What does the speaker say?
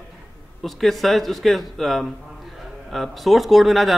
उसके सर्च, उसके source code में ना जाना।